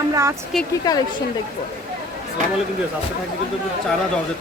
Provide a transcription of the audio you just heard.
আমরা আজকে কি কালেকশন দেখব? আসসালামু আলাইকুম ভিউয়ার্স, আজকে থাকবে কিন্তু চায়না জর্জেট।